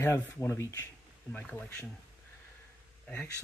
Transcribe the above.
I have one of each in my collection.